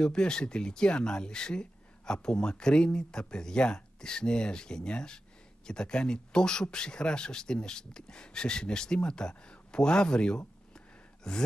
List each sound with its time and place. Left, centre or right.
0.0 s speech: centre